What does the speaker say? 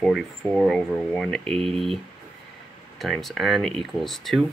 44 over 180 times n equals 2.